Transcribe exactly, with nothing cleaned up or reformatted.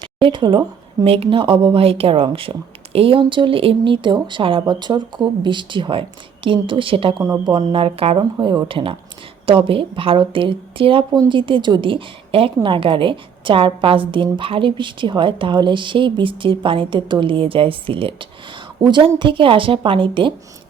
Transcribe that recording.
সিলেট হলো মেঘনা অববাহিকার অংশ। এই অঞ্চলে এমনিতেও সারা বছর খুব বৃষ্টি হয়, কিন্তু সেটা কোনো বন্যার কারণ হয়ে ওঠে না। তবে ভারতের চেরাপুঞ্জিতে যদি এক নাগাড়ে চার পাঁচ দিন ভারী বৃষ্টি হয়, তাহলে সেই বৃষ্টির পানিতে তলিয়ে যায় সিলেট। উজান থেকে আসা পানিতে।